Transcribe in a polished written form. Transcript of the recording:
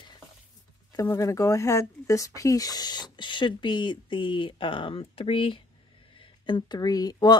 Then we're going to go ahead. This piece should be the 3 and 3. Well,